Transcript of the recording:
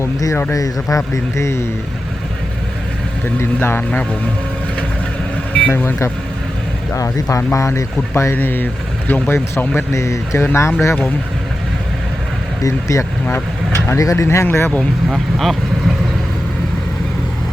ผมที่เราได้สภาพดินที่ เป็นดินดานนะครับผม ไม่เหมือนกับ ที่ผ่านมานี่ขุดไปนี่ลงไป2 เมตรนี่เจอน้ำเลยครับผม ดินเปียกนะครับ อันนี้ก็ดินแห้งเลยครับผมเอา